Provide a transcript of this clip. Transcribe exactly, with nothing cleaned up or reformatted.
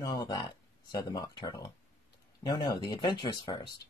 All that," said the Mock Turtle. "No, no, the adventures first.